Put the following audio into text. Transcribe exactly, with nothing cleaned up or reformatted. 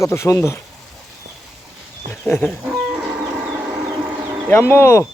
কত সুন্দর। আম্মু।